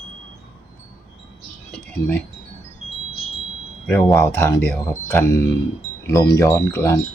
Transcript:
เห็นไหม เรียกวาล์วทางเดียวครับ กัน ลมย้อน